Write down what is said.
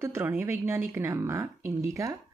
તો ત્રણેય વૈજ્ઞાનિક નામમાં ઇન્ડિકા.